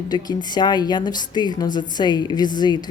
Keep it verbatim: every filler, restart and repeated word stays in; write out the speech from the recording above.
До кінця, і я не встигну за цей візит.